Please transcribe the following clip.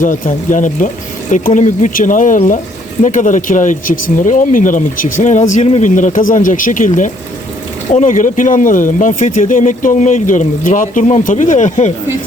Zaten. Yani ekonomik bütçeni ayarla. Ne kadara kiraya gideceksin oraya? 10 bin lira mı gideceksin? En az 20 bin lira kazanacak şekilde ona göre planla dedim. Ben Fethiye'de emekli olmaya gidiyorum dedim. Rahat durmam tabii de.